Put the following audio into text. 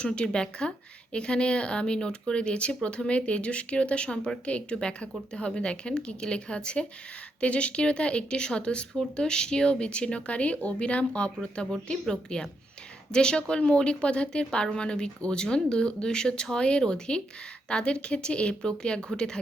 প্রশ্নটির ব্যাখ্যা এখানে আমি নোট করে দিয়েছি। প্রথমে তেজস্ক্রিয়তা সম্পর্কে একটু ব্যাখ্যা করতে হবে। দেখেন কি কি লেখা আছে। তেজস্ক্রিয়তা একটি স্বতঃস্ফূর্ত স্বীয় বিচ্ছিন্নকারী অবিরাম অপ্রত্যাবর্তী প্রক্রিয়া। যে সকল মৌলিক পদার্থের পারমাণবিক ওজন 206 এর অধিক, তাদের ক্ষেত্রে এই প্রক্রিয়া ঘটে থাকে।